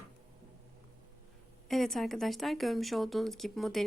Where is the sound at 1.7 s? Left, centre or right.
Centre.